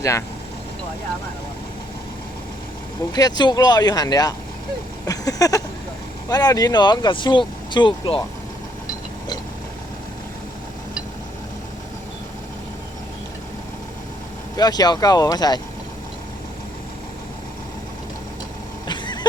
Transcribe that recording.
จ้ะ บุกเพชรสุกรออยู่หั่นเดียว มันเอาดินออกก็สุก สุกรอ ไปเอาเขียวเก่ามาใส่